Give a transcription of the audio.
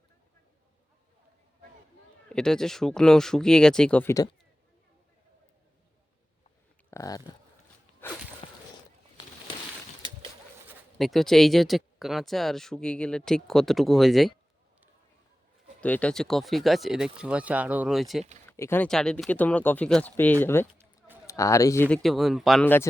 এটা হচ্ছে শুকনো, শুকিয়ে গেছে এই কফিটা। আর দেখতে পাচ্ছ এই যে হচ্ছে কাঁচা, আর শুকিয়ে গেলে ঠিক কতটুকু হয়ে যায়। তো এটা হচ্ছে কফি গাছ, এ দেখতে পাচ্ছ আরও রয়েছে এখানে, চারিদিকে তোমরা কফি গাছ পেয়ে যাবে। আর এই যে দেখতে পান গাছ।